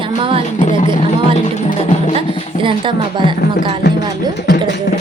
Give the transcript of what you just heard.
అమ్మ వాళ్ళ ఇంటి దగ్గర, అమ్మ వాళ్ళ ఇంటి ముందు అనమాట. ఇదంతా మా కాలనీ వాళ్ళు. ఇక్కడ చూడండి.